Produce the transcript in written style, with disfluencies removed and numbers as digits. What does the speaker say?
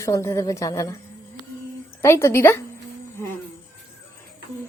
সন্ধে দেবে জানে না, তাই তো দিদা? হ্যাঁ।